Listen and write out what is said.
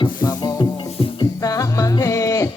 มโม พระมาเทศ